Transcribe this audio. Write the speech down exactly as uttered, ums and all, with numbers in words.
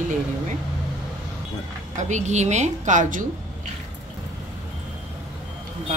ले रही हूँ मैं। अभी घी में काजू।